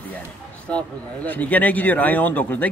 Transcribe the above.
Yani. Estağfurullah. Öyle Şimdi gene gidiyor ayın 19'da.